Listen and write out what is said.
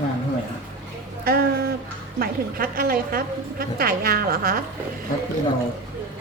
งานเท่าไหร่ฮะ หมายถึงพักอะไรครับ พักจ่ายยาเหรอคะ พักที่เรา